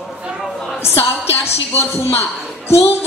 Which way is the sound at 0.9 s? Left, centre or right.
Left.